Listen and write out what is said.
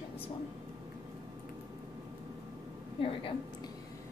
This one. Here we go.